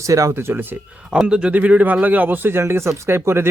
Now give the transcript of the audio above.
সেরা হতে চলেছে। অন্তত যদি ভিডিওটি ভালো লাগে, অবশ্যই চ্যানেলটিকে সাবস্ক্রাইব করে দিও।